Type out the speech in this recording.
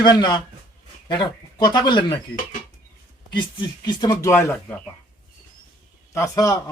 দিবেন না, এটা কথা বললেন নাকি? কিস্তি কিস্তি আমাকে দোয়াই লাগবে আপা, তাছাড়া।